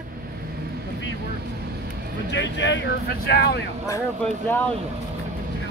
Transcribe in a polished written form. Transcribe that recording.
The V word. Vajayjay or Visalia? I heard Visalia.